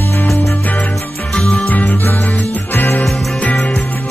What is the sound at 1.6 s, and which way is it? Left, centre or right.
Music, left.